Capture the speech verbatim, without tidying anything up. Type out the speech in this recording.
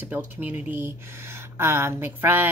To build community, um, make friends.